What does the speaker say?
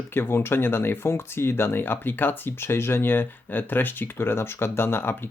Szybkie włączenie danej funkcji, danej aplikacji, przejrzenie treści, które na przykład dana aplikacja.